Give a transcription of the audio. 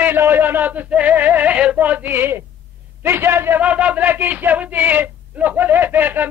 layana tu serbazî. Tişe jeva da dilekî şewitî li Xwedê pêxember.